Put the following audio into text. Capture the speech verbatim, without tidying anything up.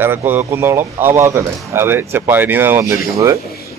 കുന്നോളം ആ ഭാഗത്തല്ലേ? അതെ, ചെപ്പായനിന്നാണ് വന്നിരിക്കുന്നത്.